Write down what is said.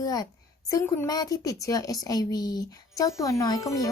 อด ซึ่งคุณแม่ที่ติดเชื้อ HIV เจ้าตัวน้อยก็มี